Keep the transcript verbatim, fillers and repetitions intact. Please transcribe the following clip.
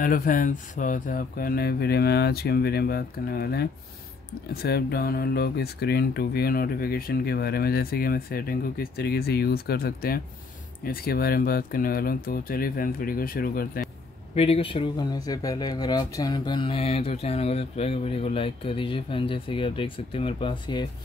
Hello friends, स्वागत है आपका नए वीडियो में। आज के हम वीडियो में बात करने वाले हैं swipe down on lock screen to view notification के बारे में, जैसे कि हम इस सेटिंग को किस तरीके से यूज़ कर सकते हैं इसके बारे में बात करने वाला हूँ। तो चलिए फ्रेंड्स, वीडियो को शुरू करते हैं। वीडियो को शुरू करने से पहले अगर आप चैनल पर नए हैं तो चैनल को सब्सक्राइब, वीडियो को लाइक कर दीजिए। फ्रेंड्स, जैसे कि आप देख सकते हैं मेरे पास ये।